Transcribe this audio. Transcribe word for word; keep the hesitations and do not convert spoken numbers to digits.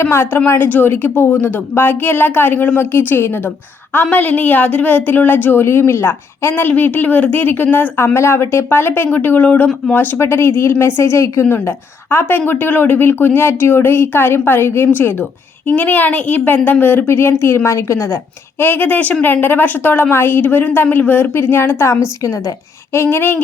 മാത്രമാണ് ജോലിക്ക് പോകുന്നതും ബാക്കി എല്ലാ കാര്യങ്ങളുമൊക്കെ ചെയ്യുന്നതും. അമലിന് യാതൊരു വിധത്തിലുള്ള ജോലിയുമില്ല. എന്നാൽ വീട്ടിൽ വെറുതെ ഇരിക്കുന്ന അമലാവട്ടെ പല പെൺകുട്ടികളോടും മോശപ്പെട്ട രീതിയിൽ മെസ്സേജ് അയക്കുന്നുണ്ട്. ആ പെൺകുട്ടികൾ ഒടുവിൽ കുഞ്ഞാറ്റയോട് ഇക്കാര്യം പറയുകയും ചെയ്തു. ഇങ്ങനെയാണ് ഈ ബന്ധം വേർപിരിയാൻ തീരുമാനിക്കുന്നത്. ഏകദേശം രണ്ടര വർഷത്തോളമായി ഇരുവരും തമ്മിൽ വേർപിരിഞ്ഞാണ് താമസിക്കുന്നത്. എങ്ങനെയെങ്കിലും.